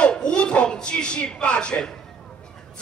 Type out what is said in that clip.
巫统继续霸权。